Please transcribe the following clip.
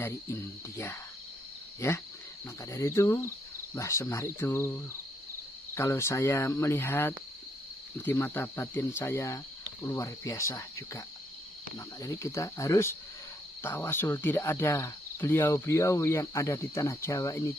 Dari India. Ya, maka dari itu Mbah Semar itu kalau saya melihat di mata batin saya luar biasa juga. Maka dari kita harus tawasul, tidak ada beliau-beliau yang ada di tanah Jawa ini.